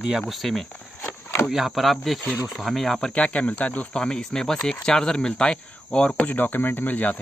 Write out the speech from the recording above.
दिया गुस्से में। तो यहाँ पर आप देखिए दोस्तों, हमें यहाँ पर क्या क्या मिलता है। दोस्तों हमें इसमें बस एक चार्जर मिलता है और कुछ डॉक्यूमेंट मिल जाते हैं।